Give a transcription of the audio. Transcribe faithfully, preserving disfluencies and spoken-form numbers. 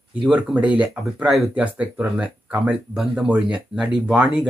ഇരുവർക്കുമിടയിലെ അഭിപ്രായ വ്യത്യാസത്തെ തുടർന്ന് കമൽ ബന്ധമൊഴിഞ്ഞ് നടി വാണി.